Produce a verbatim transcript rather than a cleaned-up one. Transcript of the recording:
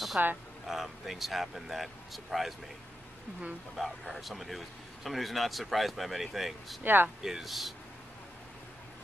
Okay. Um, things happen that surprise me Mm-hmm. about her. Someone who's someone who's not surprised by many things Yeah. is.